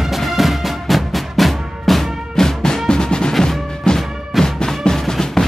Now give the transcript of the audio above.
(no speech)